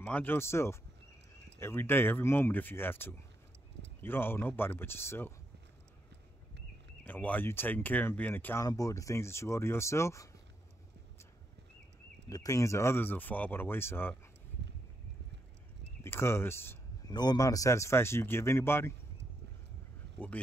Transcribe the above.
Mind yourself every day, every moment if you have to. You don't owe nobody but yourself. And while you taking care and being accountable to the things that you owe to yourself, the opinions of others will fall by the wayside. Because no amount of satisfaction you give anybody will be